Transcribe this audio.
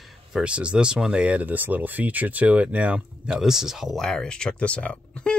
Versus this one, they added this little feature to it now. Now, this is hilarious. Check this out.